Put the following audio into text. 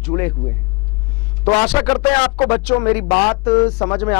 जुड़े हुए हैं। तो आशा करते हैं आपको बच्चों मेरी बात समझ में।